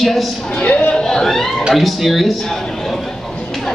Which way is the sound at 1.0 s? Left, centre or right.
Centre.